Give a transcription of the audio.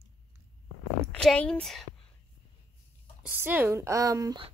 James soon.